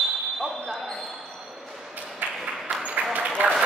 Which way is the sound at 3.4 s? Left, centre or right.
Right.